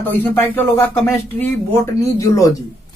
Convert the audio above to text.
तो इसमें प्रैक्टिकल होगा chemistry, botany, zoology.